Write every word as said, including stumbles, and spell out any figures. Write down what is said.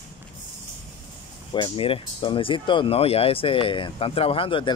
Pues mire, don Luisito, no, ya ese, están trabajando desde el